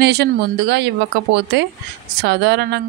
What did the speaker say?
ముందుగా ఇవ్వకపోతే సాధారణంగా.